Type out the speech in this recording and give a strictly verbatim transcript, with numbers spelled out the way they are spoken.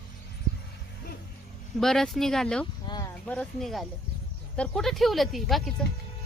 बरंच निघालं. हा, बरंच निघालं. तर कुठं ठेवलं ती बाकीचं?